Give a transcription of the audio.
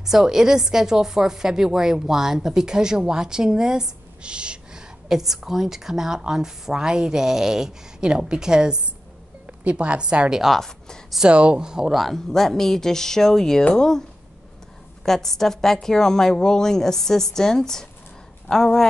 So it is scheduled for February 1, but because you're watching this, shh, it's going to come out on Friday, you know, because people have Saturday off. So hold on, let me just show you. Got stuff back here on my rolling assistant. All right.